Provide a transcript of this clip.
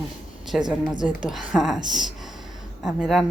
সেজন্য যেহেতু হাঁস আমি রান্না।